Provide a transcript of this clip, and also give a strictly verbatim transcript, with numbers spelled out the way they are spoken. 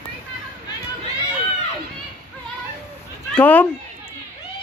Kom.